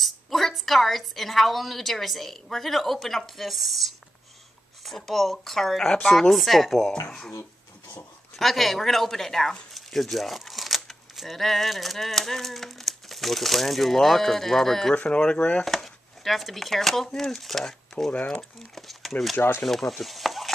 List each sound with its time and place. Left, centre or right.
0.0 s a woman's voice: centre
7.1 s speech: centre
8.4 s speech: centre
15.0 s speech: left
15.6 s speech: centre
18.1 s speech: left
18.8 s a woman's voice: centre
19.6 s stir: centre